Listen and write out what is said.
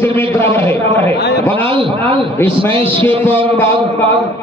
में बराबर है। बहरहाल इस मैच के फौरन बाद।